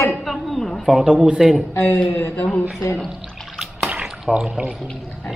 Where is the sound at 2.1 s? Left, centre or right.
Left.